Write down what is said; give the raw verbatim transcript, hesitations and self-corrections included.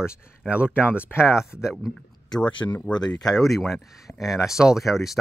And I looked down this path, that direction where the coyote went, and I saw the coyote stop.